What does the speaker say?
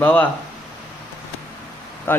Bawah.